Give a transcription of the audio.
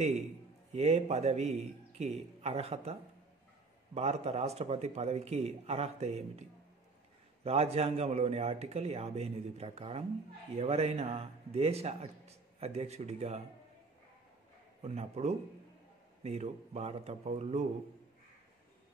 ఏ పదవికి అర్హత? భారత రాష్ట్రపతి పదవికి అర్హత ఏమిటి? రాజ్యాంగంలోని ఆర్టికల్ 58 ప్రకారం ఎవరైనా దేశ అధ్యక్షుడిగా ఉన్నప్పుడు మీరు భారత పౌరులు.